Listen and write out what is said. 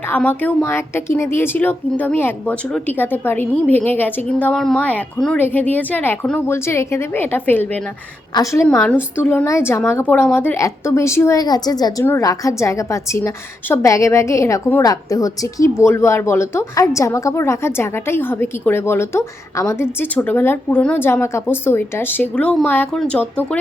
আমাকেও মা একটা কিনে দিয়েছিল, কিন্তু আমি এক বছরও টিকাতে পারিনি, ভেঙে গেছে। কিন্তু আমার মা এখনও রেখে দিয়েছে আর এখনও বলছে রেখে দেবে, এটা ফেলবে না। আসলে মানুষ তুলনায় জামা কাপড় আমাদের এত বেশি হয়ে গেছে, যার জন্য রাখার জায়গা পাচ্ছি না, সব ব্যাগে ব্যাগে এরকমও রাখতে হচ্ছে। কি বলবো আর বলো তো। আর জামা কাপড় রাখার জায়গাটাই হবে কি করে বলো তো? আমাদের যে ছোটোবেলার পুরনো জামা কাপড়, সোয়েটার, সেগুলোও মা এখন যত্ন করে।